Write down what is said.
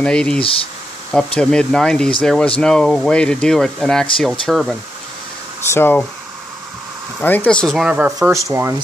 80s up to mid-90s, there was no way to do an axial turbine. So I think this was one of our first ones.